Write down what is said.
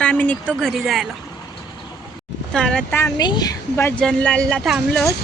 आम्ही निघतो घरी जायला. तर आता आम्ही भजनलालला थांबलो.